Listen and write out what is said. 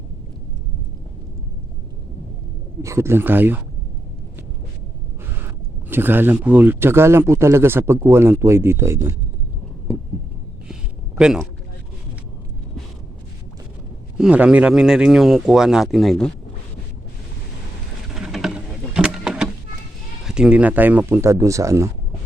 Ikot lang tayo. Tiyaga lang po talaga sa pagkuha ng tuway dito, idol. Pero, marami-rami na rin yung kuha natin, idol. At hindi na tayo mapunta dun sa ano.